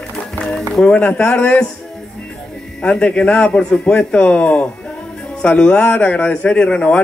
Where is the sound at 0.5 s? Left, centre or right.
Centre.